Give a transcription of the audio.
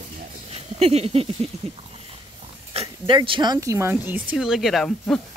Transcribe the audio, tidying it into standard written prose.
They're chunky monkeys too. Look at them.